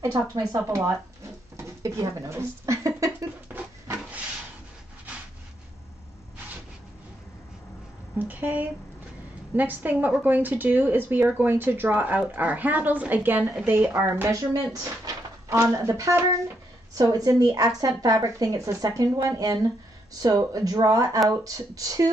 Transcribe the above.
I talk to myself a lot, if you haven't noticed. Okay, next thing what we're going to do is we are going to draw out our handles. Again, they are measurement on the pattern. So it's in the accent fabric thing. It's the second one in. So draw out two.